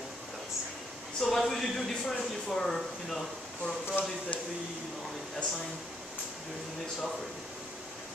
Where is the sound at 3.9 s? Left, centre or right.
Left.